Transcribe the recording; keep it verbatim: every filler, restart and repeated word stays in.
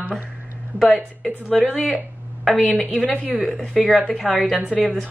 But it's literally, I mean, even if you figure out the calorie density of this